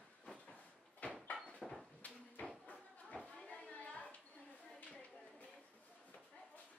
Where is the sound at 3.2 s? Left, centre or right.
Left.